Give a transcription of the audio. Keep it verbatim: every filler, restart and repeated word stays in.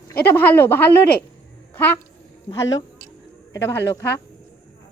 এটা ভালো, ভালো রে, খা, ভালো, এটা ভালো, খা।